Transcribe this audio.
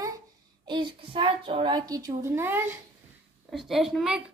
Իսկ սա ծորակի ջուրն էր։ Տեսնում եք։